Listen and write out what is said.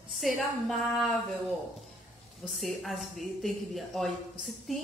Ser amável, ó. Você às vezes tem que, olha, você tem.